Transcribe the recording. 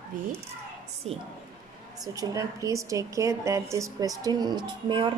B, C. So children, please take care that this question, it may or